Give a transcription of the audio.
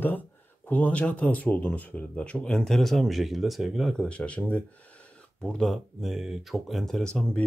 Da kullanıcı hatası olduğunu söylediler. Çok enteresan bir şekilde sevgili arkadaşlar. Şimdi burada çok enteresan bir